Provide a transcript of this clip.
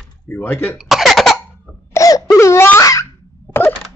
You like it?